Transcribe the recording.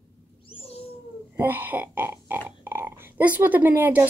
This is what the banana does.